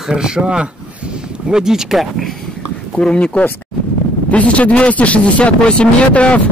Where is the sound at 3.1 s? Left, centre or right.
Left.